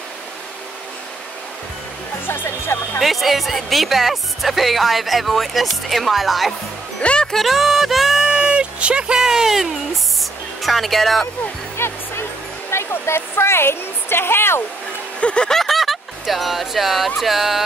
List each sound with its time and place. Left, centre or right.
2.2 s speech: left
3.0 s speech: centre
7.0 s speech: centre
7.4 s music: centre
10.6 s speech: centre
11.7 s music: left
12.7 s speech: left
15.1 s music: centre
17.2 s speech: centre